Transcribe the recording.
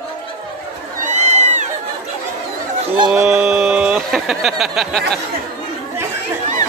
Wow.